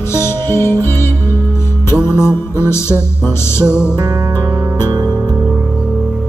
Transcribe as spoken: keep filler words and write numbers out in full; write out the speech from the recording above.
Sheep coming up, gonna set my soul.